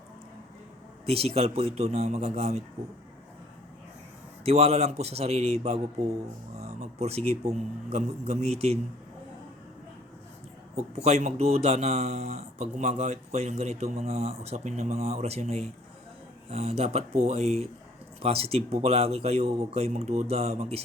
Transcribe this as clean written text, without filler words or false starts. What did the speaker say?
Physical po ito na magagamit po. Tiwala lang po sa sarili bago po magpursige pong gamitin. Huwag po kayo magduda na pag gumagamit po kayo ng ganitong mga usapin ng mga orasyon ay dapat po ay positive po palagi kayo. Huwag kayong magduda, mag-isip.